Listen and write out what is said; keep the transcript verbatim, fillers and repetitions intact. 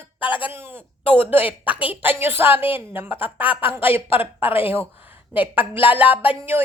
Talagang todo eh. Pakita nyo sa amin na matatapang kayo pare-pareho, na ipaglalaban nyo.